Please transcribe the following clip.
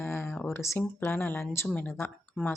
ஒரு சிம்பிளான lunch menu தான்.